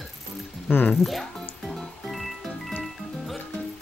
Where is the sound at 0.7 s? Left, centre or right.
Left.